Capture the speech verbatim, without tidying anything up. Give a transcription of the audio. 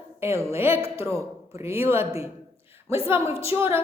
Електроприлади. Ми з вами вчора